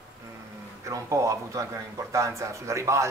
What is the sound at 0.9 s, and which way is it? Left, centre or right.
Speech, right.